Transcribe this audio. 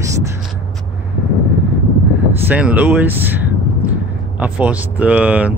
St. Louis a fost